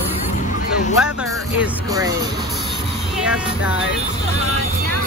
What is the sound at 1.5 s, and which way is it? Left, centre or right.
Speech, centre.